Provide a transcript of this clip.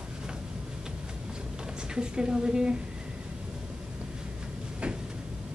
It's twisted over here.